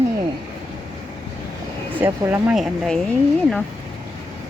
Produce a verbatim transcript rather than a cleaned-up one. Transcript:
นี่ เสียผลไม้อันใดเนาะ